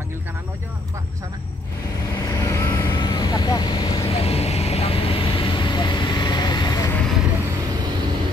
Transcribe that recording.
Panggilkan anu aja, Pak, ke sana.